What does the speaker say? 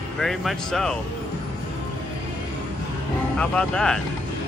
Very much so. How about that?